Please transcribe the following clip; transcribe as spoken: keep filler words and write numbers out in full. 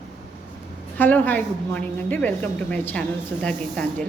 Hello, hi, good morning అండి. Welcome to my channel Sudha Geetanjali.